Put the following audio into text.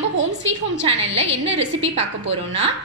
நம்ம home sweet home சேனலில் என்ன ரெசிபி பார்க்க போகிறோம்னா,